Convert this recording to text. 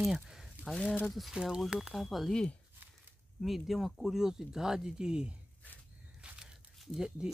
Galera do céu, hoje eu tava ali, me deu uma curiosidade de